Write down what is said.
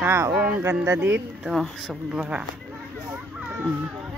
Tao, ang ganda dito. Sobra.